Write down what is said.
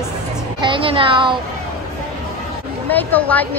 Hanging out. Make the lightning.